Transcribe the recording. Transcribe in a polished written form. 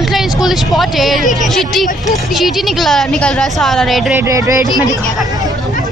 School spotted. चीटी चीटी निकल रहा है सारा, red red red red. मैं दिखा।